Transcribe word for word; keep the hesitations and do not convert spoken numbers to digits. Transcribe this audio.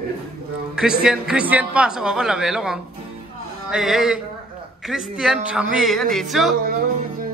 Christian Christian pass a va la ve lawk ang. Hei hei Christian thami ani chu.